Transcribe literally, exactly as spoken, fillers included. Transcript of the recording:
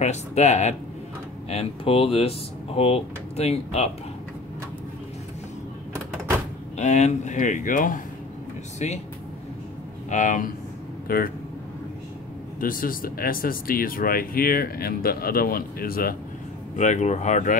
Press that and pull this whole thing up. And here you go. You see, um, there. This is the S S D is right here, and the other one is a regular hard drive.